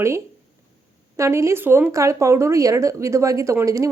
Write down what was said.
ನಾನಿಲ್ಲಿ ಸೋಂಪು ಕಾಳು ಪೌಡರು ಎರಡು ವಿಧವಾಗಿ ತೊಗೊಂಡಿದ್ದೀನಿ.